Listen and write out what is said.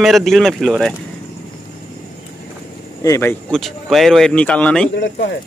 मेरे दिल में फील हो रहा है। ए भाई कुछ पैर वैर निकालना नहीं।